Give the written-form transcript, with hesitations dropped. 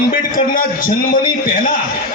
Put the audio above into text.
આંબેડકરના જન્મની પહેલા.